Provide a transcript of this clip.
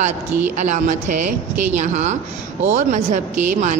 बात की अलामत है कि यहाँ और मज़हब के।